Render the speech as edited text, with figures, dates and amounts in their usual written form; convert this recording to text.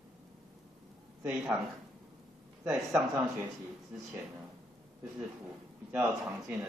这一堂在上上学期之前呢，就是比较常见的。